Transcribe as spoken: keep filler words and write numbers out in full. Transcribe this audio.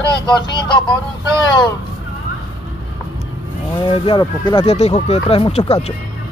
Rico, cinco por un sol. Oye, diablo, ¿por qué la tía te dijo que traes mucho cacho?